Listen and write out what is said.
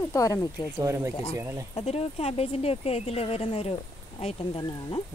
തോരൻ വെക്കുക. തോരൻ വയ്ക്കുക ചെയ്യണം അല്ലേ? അതൊരു ക്യാബേജിന്റെ ഒക്കെ ഇതിൽ വരുന്നൊരു ഐറ്റം തന്നെയാണ്.